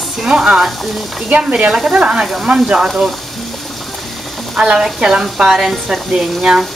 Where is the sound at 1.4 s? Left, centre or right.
Right.